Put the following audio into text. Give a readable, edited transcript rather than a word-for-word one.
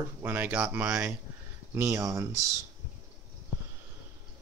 When I got my neons.